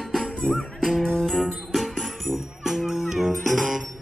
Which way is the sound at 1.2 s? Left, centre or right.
Centre.